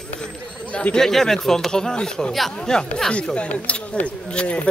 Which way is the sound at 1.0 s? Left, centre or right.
Centre.